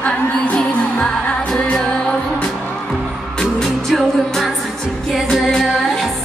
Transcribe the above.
안기지는 말아줘요. 우리 조금만 솔직해져요.